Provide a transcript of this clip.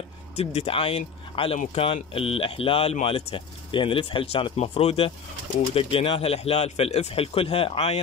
تبدي تعاين على مكان الاحلال مالتها، لأن الافحل كانت مفروده ودقينا لها الاحلال، فالافحل كلها عاين.